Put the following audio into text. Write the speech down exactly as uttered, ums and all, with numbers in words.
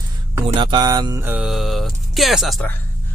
Menggunakan eh, G S Astra.